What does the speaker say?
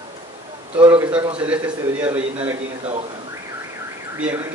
Todo lo que está con celeste se debería rellenar aquí en esta hoja, ¿no? Bien.